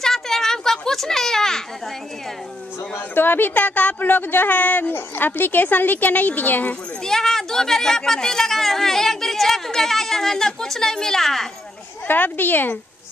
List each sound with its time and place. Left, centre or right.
0.0 s children playing: centre
2.9 s a woman's voice: left
7.0 s speech: centre
12.1 s a woman's voice: left